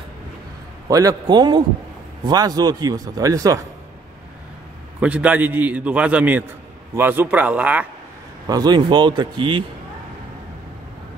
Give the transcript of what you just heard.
Olha como vazou aqui, moçada. Olha só. Quantidade do vazamento. Vazou pra lá, vazou em volta aqui.